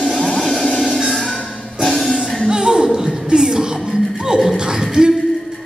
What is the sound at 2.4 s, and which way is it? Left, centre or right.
Music, right.